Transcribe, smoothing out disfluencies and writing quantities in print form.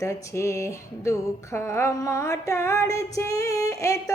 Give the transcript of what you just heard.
છે, દુઃખ મટાડ છે એ તો.